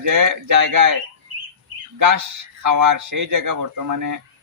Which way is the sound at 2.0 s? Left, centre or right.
Right.